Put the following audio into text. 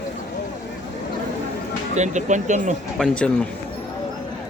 त्यांचं 95. 95.